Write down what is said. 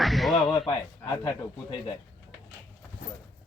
હવે હવે પાય હાથ હાથ ઊભું થઈ જાય.